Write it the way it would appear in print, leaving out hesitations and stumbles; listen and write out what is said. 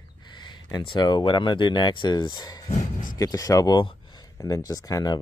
And so what I'm gonna do next is just get the shovel and then just kind of